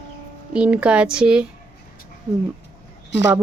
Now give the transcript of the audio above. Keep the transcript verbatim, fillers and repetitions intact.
Inca আছে, বাবু।